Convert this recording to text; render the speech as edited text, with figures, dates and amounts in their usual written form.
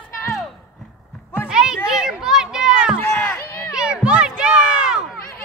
Hey, get your butt down! Get your butt down!